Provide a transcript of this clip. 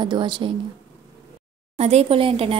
துவா செய்யுங்க. அதே போல் என்கிட்ட.